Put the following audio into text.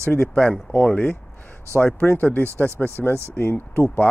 3D pen only. So I printed these test specimens in two parts.